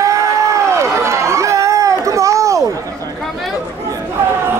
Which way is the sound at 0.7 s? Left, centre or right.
Right.